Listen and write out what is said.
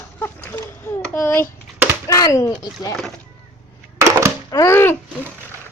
เอ้ย นั่นอีกแล้ว